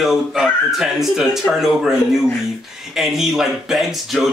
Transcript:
Pretends to turn over a new leaf, and he like begs JoJo.